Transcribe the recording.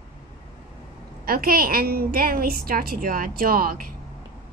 Okay, and then we start to draw a dog.